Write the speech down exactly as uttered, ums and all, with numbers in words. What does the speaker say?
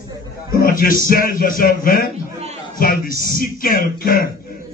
Matthieu seize, verset vingt, ça dit, si quelqu'un.